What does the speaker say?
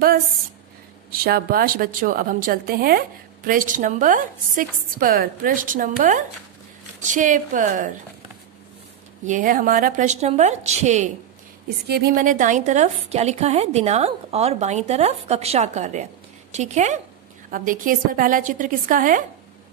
बस। शाबाश बच्चों, अब हम चलते हैं पृष्ठ नंबर 6 पर, पृष्ठ नंबर 6 पर। ये है हमारा प्रश्न नंबर 6। इसके भी मैंने दाईं तरफ क्या लिखा है, दिनांक, और बाईं तरफ कक्षा कार्य। ठीक है, अब देखिए इस पर पहला चित्र किसका है?